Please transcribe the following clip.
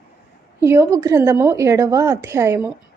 యోబు గ్రంథము 7వ అధ్యాయము.